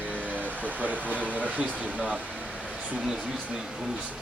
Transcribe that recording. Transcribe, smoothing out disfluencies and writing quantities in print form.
Перетворили рашистів на сумнозвісний груз.